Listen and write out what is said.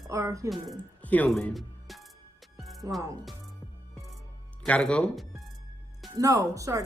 Or human? Human. Long. Gotta go? No, short.